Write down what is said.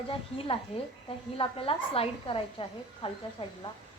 ज्या हील आहे त्या हील आपल्याला स्लाईड करायच्या आहेत खालच्या साईडला.